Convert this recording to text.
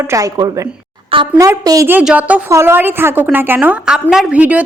Try করবেন। আপনার পেজে যত ফলোয়ারই থাকুক না কেন, আপনার ভিডিও।